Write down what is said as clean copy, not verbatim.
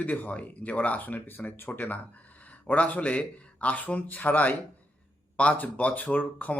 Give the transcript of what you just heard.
যদি হয় যে ওরা আসনের পিছনে ছোটে না, ওরা আসলে আসন ছাড়াই 5 বছর ক্ষমতা।